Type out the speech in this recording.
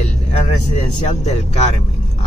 El residencial del Carmen.